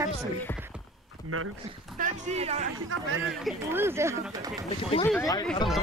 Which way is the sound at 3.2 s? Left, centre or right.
Centre.